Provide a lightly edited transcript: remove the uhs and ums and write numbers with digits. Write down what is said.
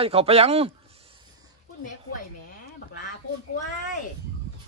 เข้าไปยัง พูดแม่กล้วยแม่บักลาพูดกล้วย